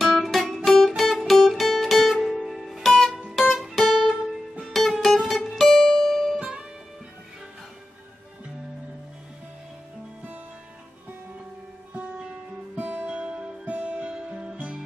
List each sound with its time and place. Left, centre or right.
0.0 s music: centre
3.2 s music: centre
12.7 s music: right
13.1 s music: centre